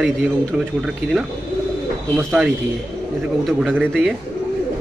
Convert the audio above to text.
रही थी, कबूतर में छोड़ रखी थी ना, तो मस्त आ रही थी ये, जैसे कबूतर घुटक रहे थे ये।